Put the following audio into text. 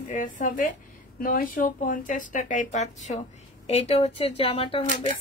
Dress হবে 950 টাকায় পাচ্ছ। এটা হচ্ছে জামাটা হবে।